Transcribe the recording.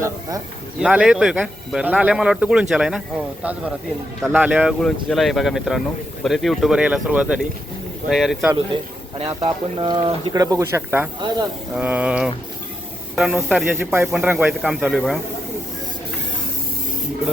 लाल्या येतोय का? बरं, लाल्या मला वाटतं गुळूंच्याला आहे ना? हो, तासभरात येईल. तर लाल्या गुळूंच्याला आहे. बघा मित्रांनो, बरेच युट्यूबर यायला सुरुवात झाली, तयारी चालूच आहे. आणि आता आपण इकडे बघू शकता मित्रांनो, सर्जाची पाय पण रंगवायचं काम चालू आहे बघा. इकडं.